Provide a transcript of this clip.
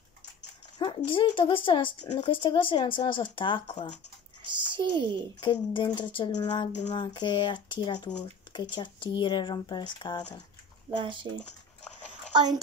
Ma di solito queste cose non sono sott'acqua. Sì. Che dentro c'è il magma che attira tutto, che ci attira e rompe le scatole. Beh, sì. Oh,